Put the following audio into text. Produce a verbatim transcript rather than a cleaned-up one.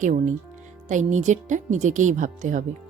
কেউ নেই, তাই নিজেরটা নিজেকেই ভাবতে হবে।